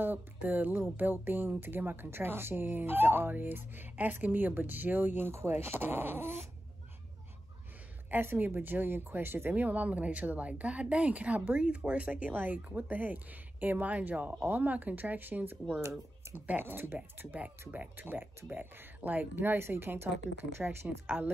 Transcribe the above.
Up the little belt thing to get my contractions and all this, asking me a bajillion questions. Asking me a bajillion questions. And me and my mom looking at each other like, God dang, can I breathe for a second? Like, what the heck? And mind y'all, all my contractions were back to back to back to back to back to back. Like, you know how they say you can't talk through contractions? I